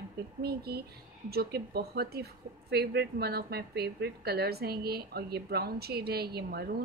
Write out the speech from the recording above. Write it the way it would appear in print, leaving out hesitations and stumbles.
Fit मी की, जो कि बहुत ही favourite, one of my favourite colours हैं ये। और ये ब्राउन शेड है, ये मरून।